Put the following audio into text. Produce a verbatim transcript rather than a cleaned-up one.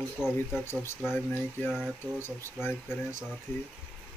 को अभी तक सब्सक्राइब नहीं किया है तो सब्सक्राइब करें, साथ ही।